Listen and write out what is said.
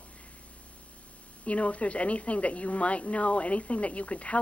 You know, if there's anything that you might know, anything that you could tell